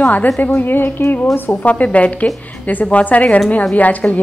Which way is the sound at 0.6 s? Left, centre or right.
Left.